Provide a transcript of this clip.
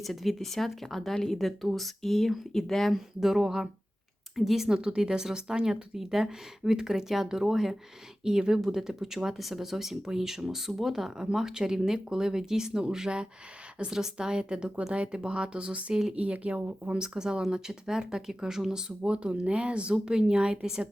Дві десятки, а далі йде туз і йде дорога. Дійсно, тут йде зростання, тут йде відкриття дороги, і ви будете почувати себе зовсім по-іншому. Субота — маг чарівник, коли ви дійсно вже зростаєте, докладаєте багато зусиль, і, як я вам сказала на четвер, так і кажу на суботу, не зупиняйтеся.